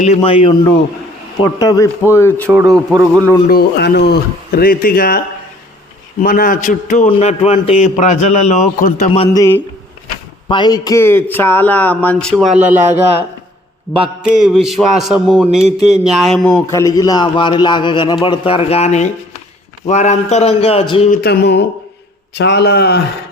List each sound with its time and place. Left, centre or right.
0.0 s speech: left; by 2.5 s centre
2.5 s speech: centre
3.5 s speech: left
6.2 s speech: left; by 12.8 s centre
12.8 s a man's voice: right
14.0 s a man's voice: centre; by 21.1 s left
21.1 s a man's voice: left